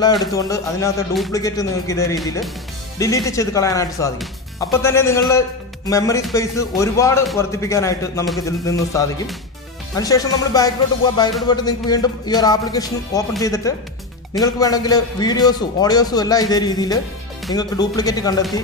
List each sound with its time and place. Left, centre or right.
0.1 s speech: centre